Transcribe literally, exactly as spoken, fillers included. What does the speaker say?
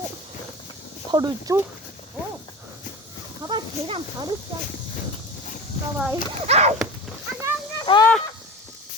바로 있죠? 어. 봐봐, 계단 바로 있어. 봐봐. 아! 아!